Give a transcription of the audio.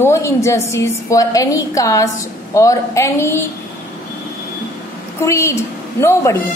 No injustice for any caste or any creed, nobody.